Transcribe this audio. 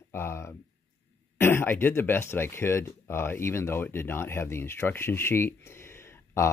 I did the best that I could, even though it did not have the instruction sheet.